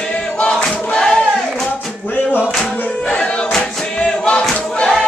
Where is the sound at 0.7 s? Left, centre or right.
Centre.